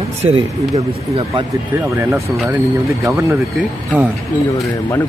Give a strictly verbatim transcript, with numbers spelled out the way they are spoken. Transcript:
சரி. இந்த இதை பார்த்துட்டு அவர் என்ன சொல்கிறாரு, நீங்கள் வந்து கவர்னருக்கு நீங்கள் ஒரு மனு.